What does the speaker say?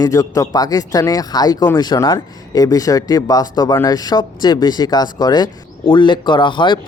নিযুক্ত Pakistani high commissioner এ বিষয়টি বাস্তবায়নের সবচেয়ে বেশি কাজ করে উল্লেখ করা হয়।